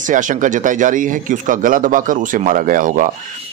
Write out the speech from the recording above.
से आशंका जताई जा रही है कि उसका गला दबाकर उसे मारा गया होगा।